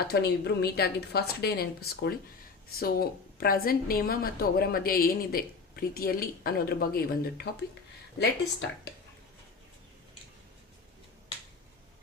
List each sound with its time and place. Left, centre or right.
0.1 s a woman's voice: left